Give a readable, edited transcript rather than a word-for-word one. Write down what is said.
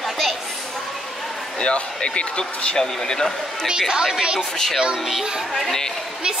Dat is. Ja, ik weet het ook het verschil niet, Melina. Ik weet het ook verschil niet. Nee.